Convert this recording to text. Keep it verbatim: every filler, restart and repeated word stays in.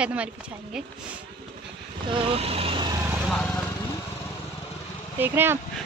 शायद हमारे पीछे आएंगे। तो देख रहे हैं आप।